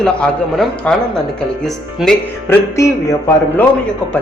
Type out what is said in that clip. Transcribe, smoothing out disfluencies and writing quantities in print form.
ఆగమనం ఆనందాన్ని కలిగిస్తుంది. వృత్తి వ్యాపారంలో మీ యొక్క